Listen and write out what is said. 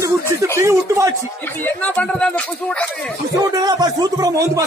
குடிச்சிட்டு பீ விட்டு போச்சு. இப்ப என்ன பண்றது அந்த குசு விட்டதுக்கு? குசு விட்டு சூத்துப்புறம் வந்து.